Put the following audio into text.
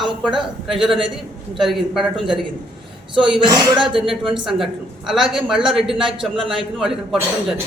ఆమెకు కూడా ప్రెషర్ అనేది జరిగింది, పడటం జరిగింది. సో ఇవన్నీ కూడా జరిగినటువంటి సంఘటనలు. అలాగే మళ్ళా రెడ్డి నాయక్, చమ్లా నాయక్ని వాళ్ళు ఇక్కడ కొట్టడం జరిగింది.